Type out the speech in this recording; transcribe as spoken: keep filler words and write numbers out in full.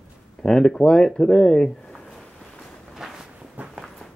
Kinda quiet today.